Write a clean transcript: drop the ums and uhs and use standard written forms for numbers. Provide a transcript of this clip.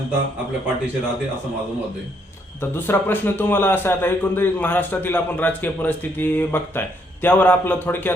जनता आपल्या पाठीशी राहते असं माझं मत आहे. आता दुसरा प्रश्न तुम्हाला असा आहे, आता एकंदरीत महाराष्ट्रातील आपण राजकीय परिस्थिती बघताय, त्यावर आपलं थोडक्यात.